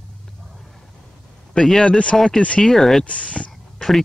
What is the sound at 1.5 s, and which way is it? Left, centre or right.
Speech, centre.